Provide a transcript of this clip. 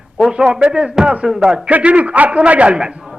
O sohbet esnasında kötülük aklına gelmez.